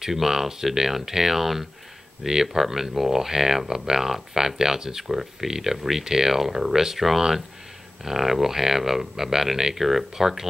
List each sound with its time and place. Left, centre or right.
0.0 s speech: centre